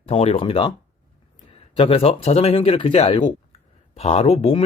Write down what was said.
덩어리로 갑니다. 자, 그래서 자점의 흉기를 그제 알고 바로 몸을